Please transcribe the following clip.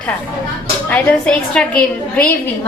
আর এটা হচ্ছে extra gravy.